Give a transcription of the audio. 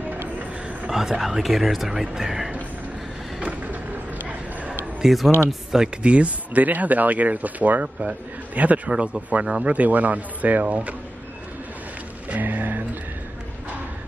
Oh, the alligators are right there. These went on, like these, they didn't have the alligators before, but they had the turtles before, and I remember they went on sale. And